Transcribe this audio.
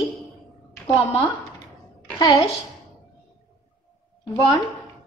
comma hash 1.